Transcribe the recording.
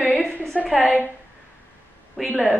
Move, it's okay. We live.